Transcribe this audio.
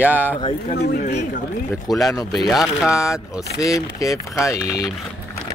וכולנו ביחד עושים כיף חיים.